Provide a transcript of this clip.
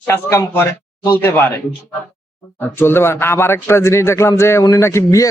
কাজ কাম করে, চলতে পারে। চলতে পারেন। আবার একটা জিনিস দেখলাম যে উনি নাকি বিয়ে